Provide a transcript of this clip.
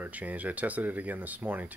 Changed. I tested it again this morning.